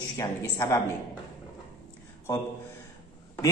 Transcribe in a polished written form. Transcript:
Tushganligi sababli. Xo'p.